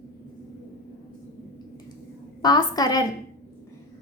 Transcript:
பாஸ்கரர்.